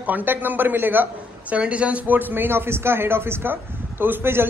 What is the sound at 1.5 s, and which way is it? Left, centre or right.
A man's voice, right.